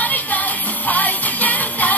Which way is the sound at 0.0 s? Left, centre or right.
Left.